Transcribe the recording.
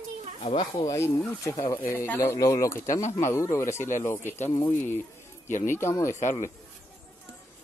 Abajo hay muchos, lo que está más maduro, Graciela, lo que está muy tiernito, vamos a dejarle.